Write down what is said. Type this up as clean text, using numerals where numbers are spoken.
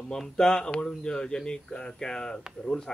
ममता म्हणून ज्यांनी रोल.